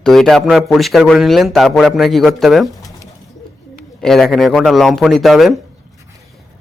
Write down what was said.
তো এটা আপনারা পরিষ্কার করে নিলেন। তারপরে আপনার কী করতে হবে, এ দেখেন এরকমটা লম্ফ নিতে হবে।